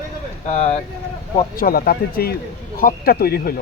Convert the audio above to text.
পথ চলা, তাতে যেই খতটা তৈরি হইলো।